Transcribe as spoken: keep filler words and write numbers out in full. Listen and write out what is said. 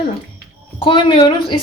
Koymuyoruz.